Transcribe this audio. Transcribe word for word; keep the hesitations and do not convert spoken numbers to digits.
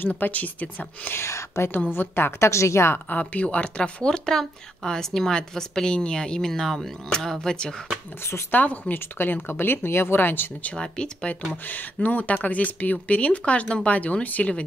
Почиститься. Поэтому вот так. Также я пью Артрофортра, снимает воспаление именно в этих, в суставах. У меня что-то коленка болит, но я его раньше начала пить, поэтому, ну, так как здесь пиперин в каждом БАДе, он усиливает.